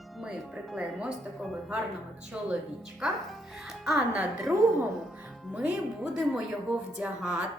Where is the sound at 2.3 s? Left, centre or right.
Right.